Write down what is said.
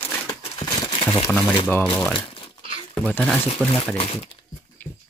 Nah, pokoknya mah di bawah-bawah lah. Buatan asupkeun lah ka ditu.